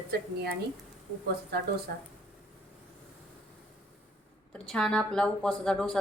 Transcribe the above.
चटणी आणि उपवासाचा डोसा. तर छान आपला उपवासाचा डोसा.